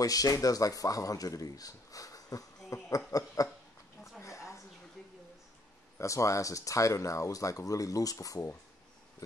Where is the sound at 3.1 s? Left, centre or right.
Left.